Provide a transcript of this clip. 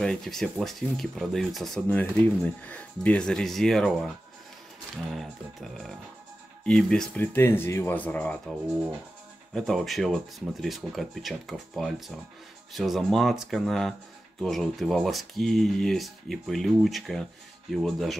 Эти все пластинки продаются с 1 гривны, без резерва, и без претензий и возврата. О, это вообще вот смотри, сколько отпечатков пальцев. Все замацкано, тоже вот и волоски есть, и пылючка, и вот даже.